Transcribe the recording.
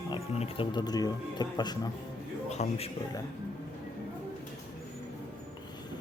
iPhone 12 de burada duruyor. Tek başına kalmış böyle.